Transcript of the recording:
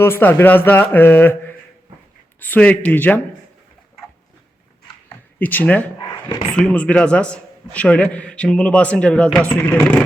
Dostlar, biraz daha su ekleyeceğim içine. Suyumuz biraz az. Şöyle. Şimdi bunu basınca biraz daha su gidebilir.